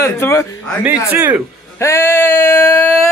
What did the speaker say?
Me too. Hey!